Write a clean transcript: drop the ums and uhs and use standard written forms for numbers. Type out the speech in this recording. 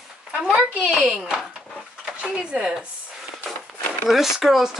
I'm working! Jesus. This girl is